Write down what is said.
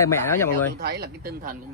Mẹ nó nha mọi người. Tôi thấy là cái tinh thần của.